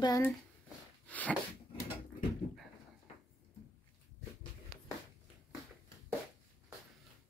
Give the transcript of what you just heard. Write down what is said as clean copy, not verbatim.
Ben.